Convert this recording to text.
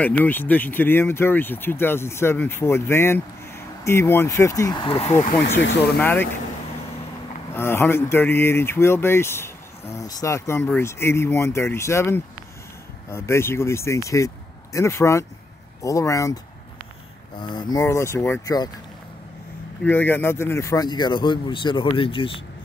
Right, newest addition to the inventory is a 2007 Ford Van E150 with a 4.6 automatic, 138-inch wheelbase. Stock number is 8137. Basically, these things hit in the front, all around, more or less a work truck. You really got nothing in the front. You got a hood with a set of hood hinges.